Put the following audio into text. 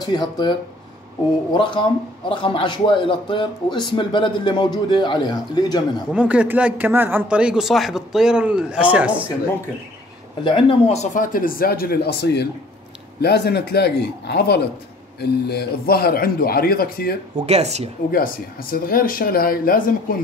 فيها الطير، ورقم عشوائي للطير، واسم البلد اللي موجودة عليها اللي اجى منها. وممكن تلاقي كمان عن طريقه صاحب الطير الأساس. ممكن. اللي عندنا مواصفات الزاجل الأصيل، لازم تلاقي عضلة الظهر عنده عريضة كثير وقاسيه. وقاسيه. هسه غير الشغلة هاي لازم يكون.